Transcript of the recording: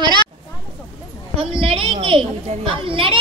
हम लड़ेंगे, हम लड़ेंगे.